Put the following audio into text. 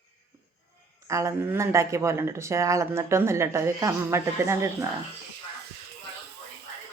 അളന്നുണ്ടാക്കിയ പോലെ ഉണ്ട്, പക്ഷേ അളന്നിട്ടൊന്നുമില്ല കേട്ടോ, ഒരു കമ്മട്ടത്തിനാണ് ഇടുന്നതാണ്.